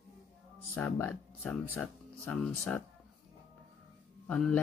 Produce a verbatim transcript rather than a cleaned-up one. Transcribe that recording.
Sabat, Samsat, Samsat Online.